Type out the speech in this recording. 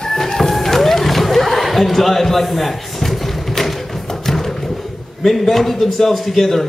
And died like gnats. Men banded themselves together.